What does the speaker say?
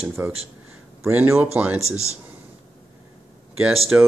Folks. Brand new appliances, gas stove.